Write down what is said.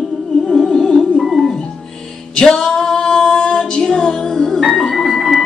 Georgia.